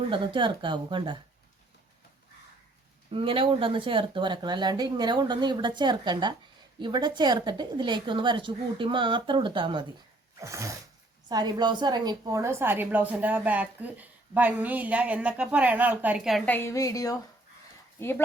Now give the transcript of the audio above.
കൊണ്ടുവന്ന് ചേർക്കാവൂ. കണ്ട, ഇങ്ങനെ കൊണ്ടുവന്ന് ചേർത്ത് വരക്കണം. അല്ലാണ്ട് ഇങ്ങനെ കൊണ്ടുവന്ന് ഇവിടെ ചേർക്കണ്ട. ഇവിടെ ചേർത്തിട്ട് ഇതിലേക്കൊന്ന് വരച്ചു കൂട്ടി മാത്രം എടുത്താൽ മതി. സാരി ബ്ലൗസ് ഇറങ്ങിപ്പോണ്, സാരി ബ്ലൗസിന്റെ ബാക്ക് ഭംഗിയില്ല എന്നൊക്കെ പറയണ ആൾക്കാർക്കാണ് ഈ വീഡിയോ. ഈ.